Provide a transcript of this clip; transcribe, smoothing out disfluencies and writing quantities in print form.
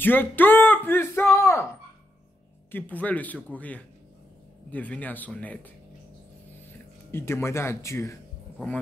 Dieu Tout-Puissant qui pouvait le secourir de venir à son aide. Il demanda à Dieu vraiment.